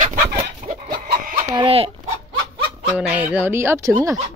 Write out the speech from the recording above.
Ra đây. Giờ này giờ đi ấp trứng à?